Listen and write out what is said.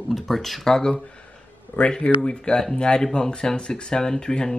Depart Chicago. Right here we've got United Boeing 767, 300.